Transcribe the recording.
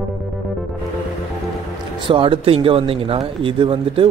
so அடுத்து இங்கே வந்தீங்கன்னா இது வந்துட்டு